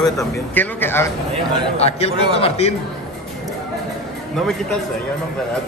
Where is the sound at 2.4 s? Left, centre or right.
Left.